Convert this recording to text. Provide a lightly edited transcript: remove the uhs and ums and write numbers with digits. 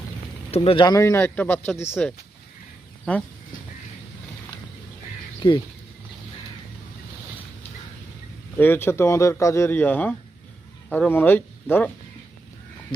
তোমরা জানোই না একটা বাচ্চা দিছে। হ্যাঁ, কি এই হচ্ছে তোমাদের কাজের ইয়া। হ্যাঁ, আরো মনে হয় ধরো।